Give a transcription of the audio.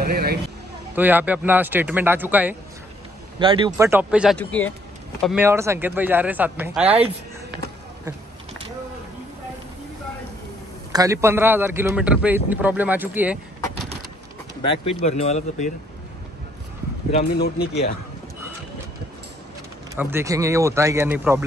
तो यहाँ पे अपना स्टेटमेंट आ चुका है, गाड़ी ऊपर टॉप पे जा चुकी है। अब मैं और संकेत भाई जा रहे हैं साथ में। खाली 15,000 किलोमीटर पे इतनी प्रॉब्लम आ चुकी है। बैक पेज भरने वाला था, फिर हमने नोट नहीं किया। अब देखेंगे ये होता है क्या नहीं प्रॉब्लम।